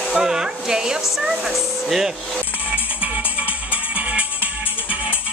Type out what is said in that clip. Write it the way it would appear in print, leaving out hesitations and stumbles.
For our day of service. Yes.